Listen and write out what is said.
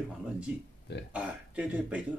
款乱纪。对，哎，这北京。